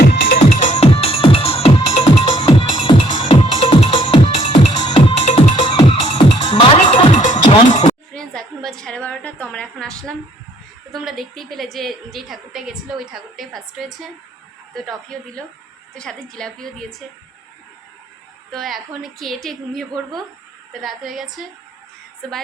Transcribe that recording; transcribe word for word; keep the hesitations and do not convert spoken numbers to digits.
Manikpur, Jaunpur. Friends, এখন বাজে সাড়ে বারোটা। তো আমরা এখন আসলাম। তো তোমরা দেখতেই পেলে যে যেই ঠাকুরটা গেছিলো ওই ঠাকুরটাই ফার্স্ট হয়েছে। তো ট্রফিও দিল, তো সাথে জিলাপিও দিয়েছে। তো এখন খেয়ে টেয়ে ঘুমিয়ে পড়বো, তো রাত হয়ে গেছে। So bye.